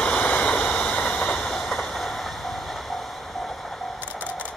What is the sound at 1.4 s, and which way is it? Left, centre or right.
Vehicle, centre.